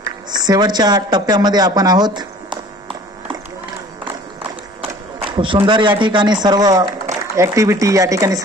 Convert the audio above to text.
शेवटच्या टप्प्यामध्ये आपण आहोत. खूप सुंदर या ठिकाणी सर्व ॲक्टिव्हिटी या ठिकाणी.